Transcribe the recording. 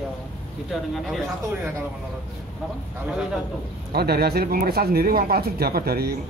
Beda dengan ini ya. KW 1 ya kalau menurut. Kenapa? KW 1. Kalau dari hasil pemeriksaan sendiri uang palsu didapat dari